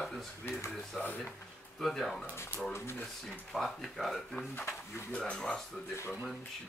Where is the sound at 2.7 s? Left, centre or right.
Left.